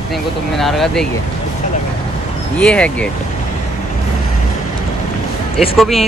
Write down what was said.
कुतुब मीनार का देखिए, ये है गेट, इसको भी यहीं।